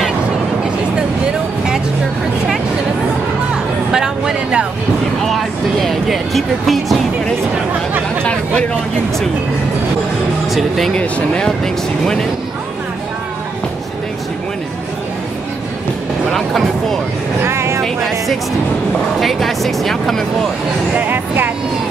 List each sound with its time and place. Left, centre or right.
3.9 s a sound: centre
5.2 s music: centre
8.2 s chatter: centre
11.0 s speech: centre
16.3 s speech: centre
17.4 s vehicle: right
19.1 s speech: centre
21.0 s speech: right